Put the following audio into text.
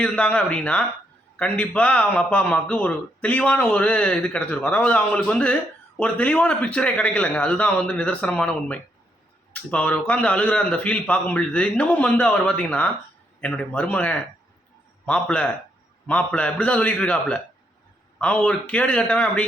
இருந்தாங்க அப்படின்னா கண்டிப்பாக அவங்க அப்பா அம்மாவுக்கு ஒரு தெளிவான ஒரு இது கிடச்சிருக்கும். அதாவது அவங்களுக்கு வந்து ஒரு தெளிவான பிக்சரே கிடைக்கலங்க. அதுதான் வந்து நிதர்சனமான உண்மை. இப்போ அவர் உட்காந்து அழுகிற அந்த ஃபீல் பார்க்கும் பொழுது இன்னமும் வந்து அவர் பார்த்தீங்கன்னா என்னுடைய மருமகன் மாப்பிள்ளை மாப்பிள்ளை இப்படி தான் சொல்லிட்டு இருக்காப்புல. அவன் ஒரு கேடு கட்டவன்.